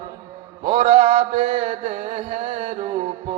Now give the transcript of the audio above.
মোরা বেদেহের।